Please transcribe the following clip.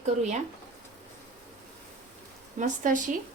करूया. मस्त अशी.